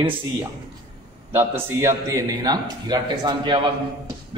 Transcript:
100ක්. දත්ත 100ක් තියෙන්නේ එහෙනම් ඉරට්ටේ සංඛ්‍යාවක්.